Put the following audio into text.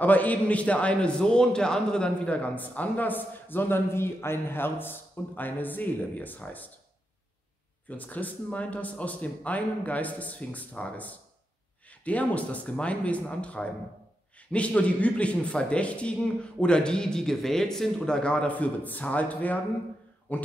Aber eben nicht der eine so und der andere dann wieder ganz anders, sondern wie ein Herz und eine Seele, wie es heißt. Für uns Christen meint das aus dem einen Geist des Pfingsttages. Der muss das Gemeinwesen antreiben. Nicht nur die üblichen Verdächtigen oder die, die gewählt sind oder gar dafür bezahlt werden. Und